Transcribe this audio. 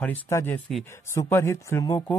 फरिश्ता जैसी सुपरहिट फिल्मों को।